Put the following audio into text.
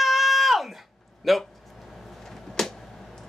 Nope.